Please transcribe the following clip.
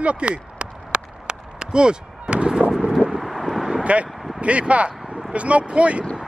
Lucky. Good. Okay, keeper. There's no point.